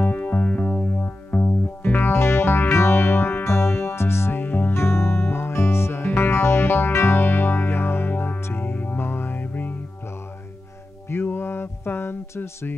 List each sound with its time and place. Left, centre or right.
0.0 s music: left
11.1 s music: left